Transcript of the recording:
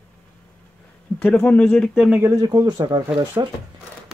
Şimdi telefonun özelliklerine gelecek olursak arkadaşlar.